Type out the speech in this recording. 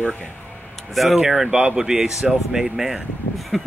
Working. Without Karen, Bob would be a self-made man.